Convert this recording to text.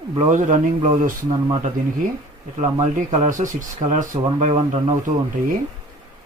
Blouse running blouse వస్తుంది అనమాట దీనికి. ఇట్లా multi colours, 6 colours one by one run అవుతూ ఉంటాయి.